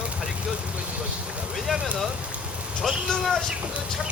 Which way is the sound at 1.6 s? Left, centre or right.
Centre.